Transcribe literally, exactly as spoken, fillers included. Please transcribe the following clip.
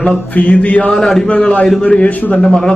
മരണഭീതിയാൽ അടിമകളായിരുന്ന ഒരു യേശു തന്റെ മരണ.